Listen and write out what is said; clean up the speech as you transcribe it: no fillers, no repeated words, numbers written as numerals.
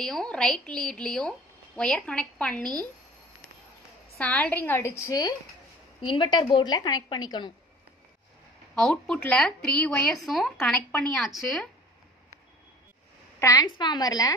Right லீட்லேயும் wire connect பண்ணி soldering அடித்து inverter போர்டில் கனெக்ட் பண்ணிக்கணும். அவுட்புட்டில் 3 ஒயர்ஸும் கனெக்ட் பண்ணியாச்சு. டிரான்ஸ்ஃபார்மரில்